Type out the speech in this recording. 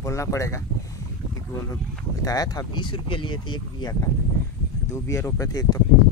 बोलना पड़ेगा क्योंकि वो लोग बताया था 20 रुपये लिए थे एक बिया का, 2 बिया रोपे थे एक तो।